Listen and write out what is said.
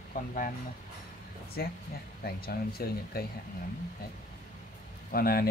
Con van Z nhé, dành cho em chơi những cây hạ ngắn đấy. Còn.